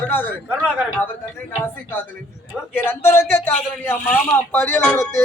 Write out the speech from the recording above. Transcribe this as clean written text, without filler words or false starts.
கருணாகரன். அவர் தன்னை நாசி காதலன், என் அந்தரங்க காதலன், என் மாமா படியலகரத்தை.